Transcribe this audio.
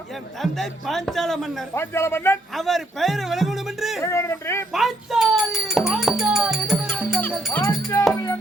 என் தந்தை பாஞ்சால மன்னர். பாஞ்சால மன்னன். அவர் பெயரை விளங்கணும் என்று விளங்க வேண்டும் என்று பாஞ்சாலி பாஞ்சாலி என்று பெயர் வைத்தார்கள். பாஞ்சாலி.